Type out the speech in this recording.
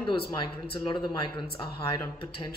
Those migrants, a lot of the migrants are hired on potential.